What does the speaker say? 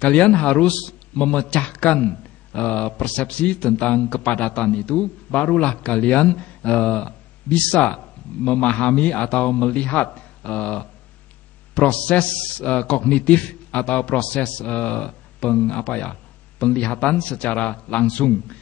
Kalian harus memecahkan persepsi tentang kepadatan itu, barulah kalian bisa memahami atau melihat proses kognitif atau proses penglihatan secara langsung.